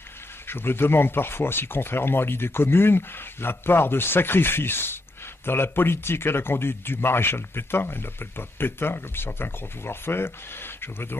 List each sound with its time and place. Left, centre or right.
0.5 s speech: left